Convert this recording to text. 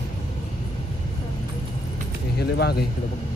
हे लय महाग आहे इकडं बघ.